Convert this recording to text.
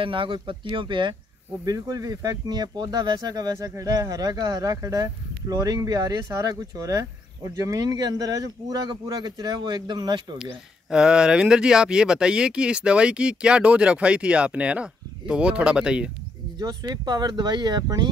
ना कोई पत्तियों पे है, वो बिल्कुल भी इफेक्ट नहीं है। पौधा वैसा का वैसा खड़ा है, हरा का हरा खड़ा है, फ्लोरिंग भी आ रही है, सारा कुछ हो रहा है। और ज़मीन के अंदर है जो पूरा का पूरा कचरा है वो एकदम नष्ट हो गया है। रविंद्र जी, आप ये बताइए कि इस दवाई की क्या डोज रखवाई थी आपने, है ना, तो वो थोड़ा बताइए। जो स्वीप पावर दवाई है अपनी,